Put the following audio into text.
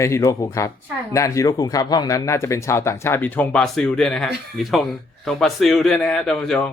ฮีโร่คุงครับ ใช่ครับ นั่นฮีโร่คุงครับห้องนั้นน่าจะเป็นชาวต่างชาติมีธงบราซิลด้วยนะฮะ มีธงบราซิลด้วยนะฮะท่านผู้ชม